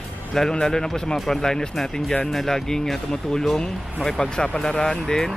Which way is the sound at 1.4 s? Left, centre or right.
Centre.